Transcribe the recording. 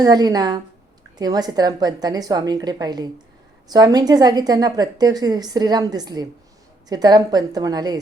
झाली ना? तेव्हा सीताराम पंतांनी स्वामींकडे पाहिले. स्वामींच्या जागी त्यांना प्रत्यक्ष श्रीराम दिसले. सीताराम पंत म्हणाले.